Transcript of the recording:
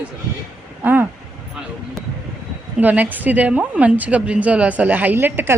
ఇంకో నెక్స్ట్ ఇదేమో మంచిగా బ్రింజోల్, అసలు హైలైట్.